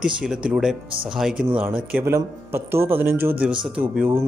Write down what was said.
നിത്യശീലത്തിലൂടെ സഹായിക്കുന്നതാണ്. കേവലം 10-15 ദിവസത്തെ ഉപയോഗം.